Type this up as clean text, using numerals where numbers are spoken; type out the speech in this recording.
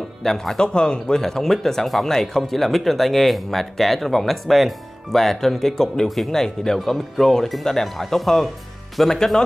Đàm thoại tốt hơn với hệ thống mic trên sản phẩm này, không chỉ là mic trên tai nghe mà cả trên vòng neckband và trên cái cục điều khiển này thì đều có micro để chúng ta đàm thoại tốt hơn. Về mặt kết nối.